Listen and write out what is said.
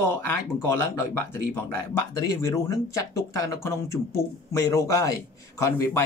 ក៏អាចបង្កឡើងដោយបាក់តេរីផងដែរ។ បាក់តេរីវីរុសនឹងចាត់ទុកថានៅក្នុងចម្ពោះមេរោគហើយ គ្រាន់វាបែ